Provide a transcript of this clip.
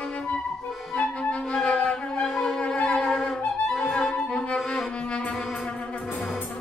(no speech)